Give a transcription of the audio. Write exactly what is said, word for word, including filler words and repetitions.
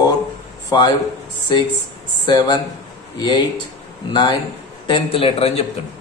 Four five six seven eight nine tenth letter అని చెప్తుండు.